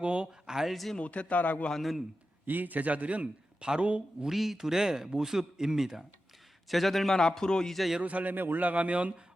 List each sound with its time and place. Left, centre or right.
0.0 s a sound: right
0.6 s a man's voice: centre
0.9 s speech: left
1.8 s a man's voice: centre
2.5 s a man's voice: right
3.6 s a man's voice: centre
3.8 s a man's voice: right
4.3 s speech: centre
6.7 s a man's voice: centre
7.1 s a man's voice: centre
8.0 s a man's voice: right